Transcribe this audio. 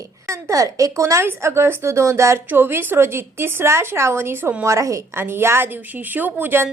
नंतर 19 ऑगस्ट 2024 रोजी तिसरा श्रावणी सोमवार आहे आणि या दिवशी शिवपूजन.